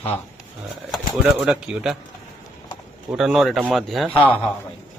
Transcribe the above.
হ্যাঁ। ওটা কি? ওটা ওটা নর, এটা মাদি, হ্যাঁ? হ্যাঁ হ্যাঁ ভাই।